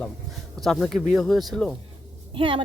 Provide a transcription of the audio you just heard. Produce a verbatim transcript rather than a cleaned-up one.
আচ্ছা, আপনার কি বিয়ে হয়েছিল? হ্যাঁ, আমার।